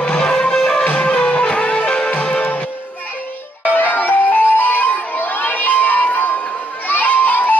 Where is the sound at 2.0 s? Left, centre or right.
Left.